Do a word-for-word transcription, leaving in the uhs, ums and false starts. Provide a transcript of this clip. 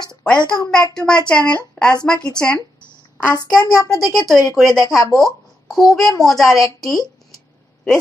Welcome back to my channel Rajma Kitchen. আজকে আমি আপনাদেরকে তৈরি করে দেখাবো খুবই মজার একটি।